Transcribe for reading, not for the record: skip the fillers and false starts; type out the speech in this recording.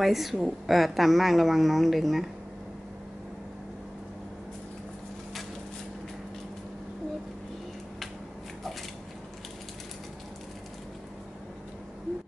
ไว้สูงต่ำมากระวังน้องดึงนะ